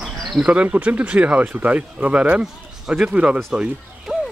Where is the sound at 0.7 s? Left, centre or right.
Right.